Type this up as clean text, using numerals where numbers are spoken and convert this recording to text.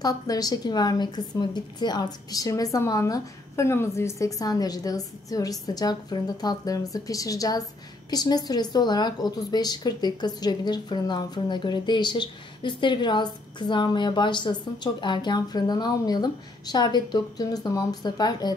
Tatlılara şekil verme kısmı bitti. Artık pişirme zamanı. Fırınımızı 180 derecede ısıtıyoruz. Sıcak fırında tatlılarımızı pişireceğiz. Pişme süresi olarak 35-40 dakika sürebilir. Fırından fırına göre değişir. Üstleri biraz kızarmaya başlasın. Çok erken fırından almayalım. Şerbet döktüğümüz zaman bu sefer